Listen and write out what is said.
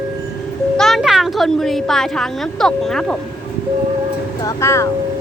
ต้นทางธนบุรีปลายทางน้ำตกนะครับผม ตัว9